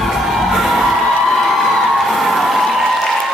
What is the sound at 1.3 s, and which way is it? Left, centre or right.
Crowd, centre.